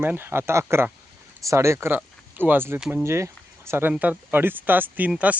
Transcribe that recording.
आता 11, 11:30 वाजलेत, म्हणजे साधारणतः 2.5 तास 3 तास.